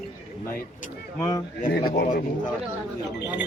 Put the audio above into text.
नाही. मग?